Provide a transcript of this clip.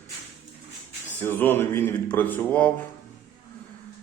Сезон він відпрацював.